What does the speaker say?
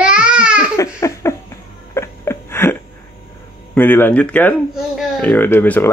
Nggak dilanjutkan? Ya udah besok.